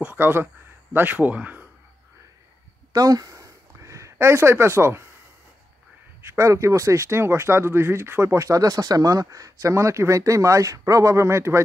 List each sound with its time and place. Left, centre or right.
0.2 s speech: right
2.9 s a sound: right
6.2 s speech: right